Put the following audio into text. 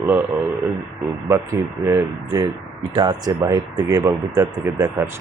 পাখির যে ইটা আছে বাহির থেকে এবং ভিতর থেকে দেখার।